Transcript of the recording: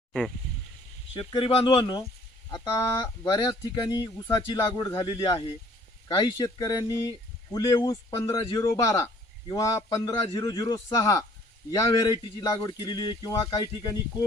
शेतकरी बांधवांनो, आता बऱ्याच ठिकाणी ऊसाची लागवड झालेली आहे. काही शेतकऱ्यांनी फुले ऊस 15012 किंवा 15006 या व्हेरायटीची लागवड केलेली आहे किंवा काही ठिकाणी.